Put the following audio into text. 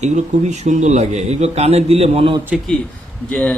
এগুলো খুবই সুন্দর লাগে। এগুলো কানে দিলে মনে হচ্ছে কি যে